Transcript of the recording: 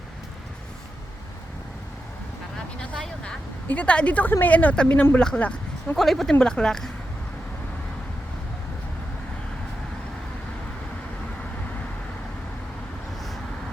Marami na tayo, ha? Dito kasi may ano, tabi ng bulaklak. Yung kulay puting bulaklak.